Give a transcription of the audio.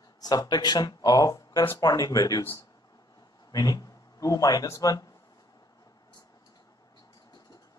Subtraction of corresponding values, meaning 2 minus 1.